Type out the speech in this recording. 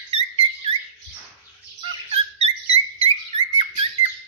(no speech)